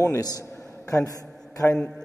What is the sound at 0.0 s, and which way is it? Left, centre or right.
A man's voice, left.